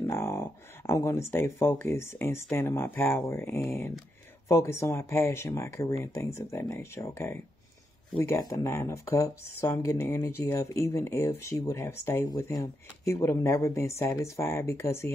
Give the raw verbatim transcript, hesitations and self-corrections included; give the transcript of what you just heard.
No, I'm gonna stay focused and stand in my power and focus on my passion, my career, and things of that nature, okay? We got the Nine of Cups. So I'm getting the energy of even if she would have stayed with him, he would have never been satisfied because he